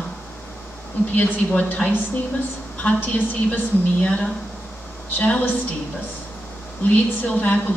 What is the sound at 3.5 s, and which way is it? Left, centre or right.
A woman's voice, left.